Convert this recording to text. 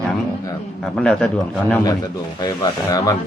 หยัง ครับ ครับ มันแล้วแต่ดวงตอนนี้ แล้วแต่ดวงไผวาสนามัน